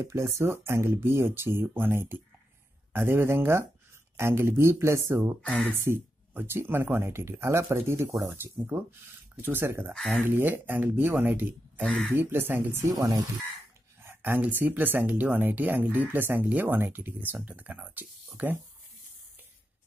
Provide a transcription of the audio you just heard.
Plus angle B వచ్చి 180. అదేవిధంగా angle B plus angle C వచ్చి మనకు 180 degree. అలా ప్రతిదీ కూడా వచ్చి మీకు చూసారు కదా, angle A angle B 180, angle B plus angle C 180, angle C plus angle D 180, angle D plus angle A 180 degrees ఉంటుంది కన్నా వచ్చి. ఓకే.